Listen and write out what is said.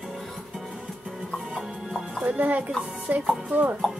Where the heck is the second floor?